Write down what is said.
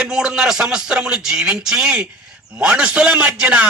3.5 సంవత్సరములు జీవించి మనుషుల మధ్యన.